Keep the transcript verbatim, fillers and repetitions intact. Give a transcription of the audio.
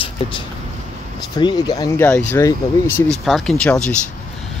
It's free to get in, guys, right? But wait you see these parking charges.